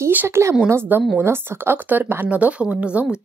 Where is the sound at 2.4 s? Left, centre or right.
Right.